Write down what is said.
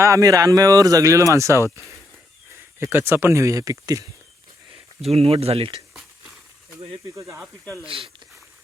आम्ही रानमेवावर जगलेलो माणसं आहोत. हे कच्चा पण नेऊया, हे पिकतील. जून नोट झालेत. हे पिकत हा पिकायला लागेल.